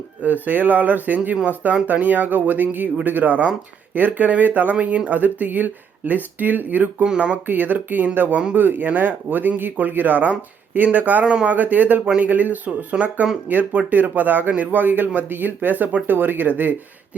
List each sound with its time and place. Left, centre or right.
0.2 s speech: right
7.0 s speech: right
7.4 s speech: right
12.0 s speech: right
12.3 s speech: right